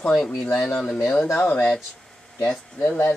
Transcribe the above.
Point, we land on the Million Dollar Ranch. Guess the